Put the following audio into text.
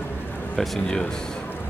Passengers.